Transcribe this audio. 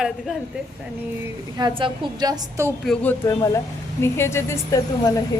वाळत घालते आणि ह्याचा खूप जास्त उपयोग होतोय मला. आणि हे जे दिसतंय तुम्हाला हे.